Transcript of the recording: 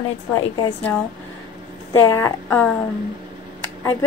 Wanted to let you guys know that I've been